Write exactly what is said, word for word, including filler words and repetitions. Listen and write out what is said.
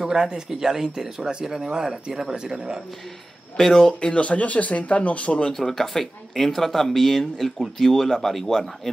Grandes que ya les interesó la Sierra Nevada, la tierra para la Sierra Nevada. Pero en los años sesenta no solo entró el café, entra también el cultivo de la marihuana.